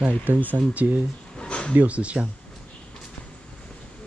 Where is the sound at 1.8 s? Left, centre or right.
Right.